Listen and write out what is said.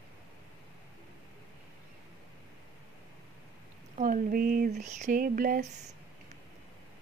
Always stay blessed.